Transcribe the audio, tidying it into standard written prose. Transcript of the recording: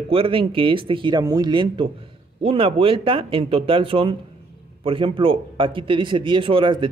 Recuerden que este gira muy lento. Una vuelta en total son, por ejemplo, aquí te dice 10 horas de